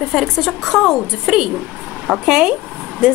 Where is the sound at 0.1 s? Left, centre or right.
Centre.